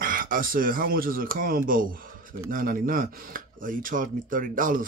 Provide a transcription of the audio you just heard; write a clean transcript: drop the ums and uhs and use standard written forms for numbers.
I said, how much is a combo? Like $9.99. Like, you charged me $30.